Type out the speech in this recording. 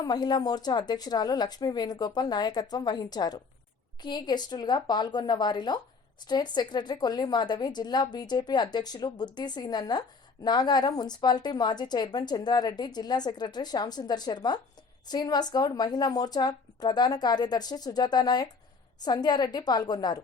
మహిళా మోర్చా అధ్యక్షురాలు లక్ష్మీ వేణుగోపాల్ నాయకత్వం వహించారు. కీ గెస్టులుగా పాల్గొన్న వారిలో స్టేట్ సెక్రటరీ కొల్లి మాధవి, జిల్లా బీజేపీ అధ్యక్షులు బుద్ధి సీనన్న, నాగారం మున్సిపాలిటీ మాజీ చైర్మన్ చంద్రారెడ్డి, జిల్లా సెక్రటరీ శ్యాంసుందర్ శర్మ, శ్రీనివాస్ గౌడ్, మహిళా మోర్చా ప్రధాన కార్యదర్శి సుజాతా నాయక్, సంధ్యారెడ్డి పాల్గొన్నారు.